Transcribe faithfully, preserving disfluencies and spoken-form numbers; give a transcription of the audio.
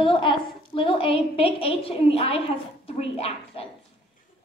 Little s, little a, big H, and the I has three accents.